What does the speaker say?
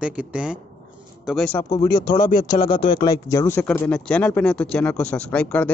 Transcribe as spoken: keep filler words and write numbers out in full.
कितने हैं। तो गाइस आपको वीडियो थोड़ा भी अच्छा लगा तो एक लाइक जरूर से कर देना, चैनल पे नहीं तो चैनल को सब्सक्राइब कर देना।